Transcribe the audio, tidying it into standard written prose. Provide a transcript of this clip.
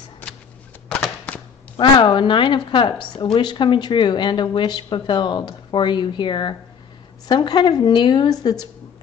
Wow, a Nine of Cups, a wish coming true and a wish fulfilled for you here. Some kind of news that's